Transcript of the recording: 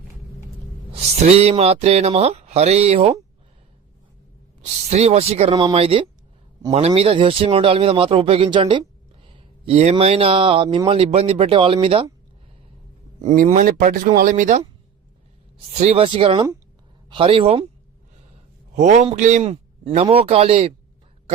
శ్రీమాత్రే నమః. హరి ఓం. శ్రీ వశీకరణం అమ్మ ఇది. మన మీద ద్వేషంగా ఉండే వాళ్ళ మీద మాత్రం ఉపయోగించండి. ఏమైనా మిమ్మల్ని ఇబ్బంది పెట్టే వాళ్ళ మీద, మిమ్మల్ని పట్టించుకునే వాళ్ళ మీద శ్రీ వశీకరణం. హరి ఓం. ఓం క్లీం నమో కాళే.